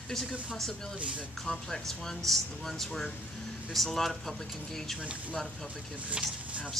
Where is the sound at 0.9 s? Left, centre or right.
Right.